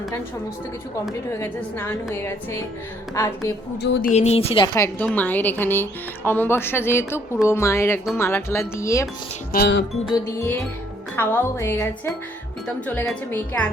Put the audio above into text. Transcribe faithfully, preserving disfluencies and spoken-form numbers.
টান সমস্ত কিছু কমপ্লিট হয়ে গেছে, স্নান হয়ে গেছে, আজকে পুজো দিয়ে নিয়েছি। দেখা একদম মায়ের এখানে অমাবস্যা যেহেতু, পুরো মায়ের একদম মালা টালা দিয়ে পুজো দিয়ে খাওয়াও হয়ে গেছে। প্রীতম চলে গেছে মেয়েকে।